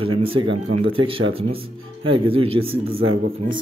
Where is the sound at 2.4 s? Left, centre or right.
Right.